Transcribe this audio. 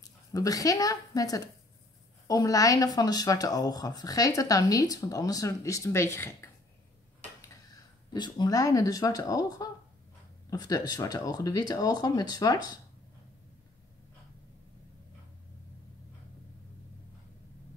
We beginnen met het omlijnen van de zwarte ogen. Vergeet dat nou niet, want anders is het een beetje gek. Dus omlijnen de zwarte ogen, of de zwarte ogen, de witte ogen met zwart.